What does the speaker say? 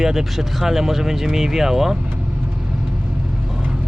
Jadę przed halę, może będzie mniej wiało.